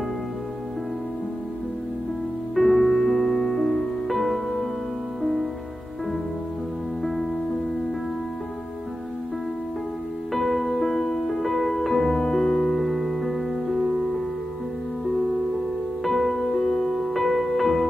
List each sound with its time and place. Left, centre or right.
2.5 s music: centre
10.3 s music: centre
16.0 s music: centre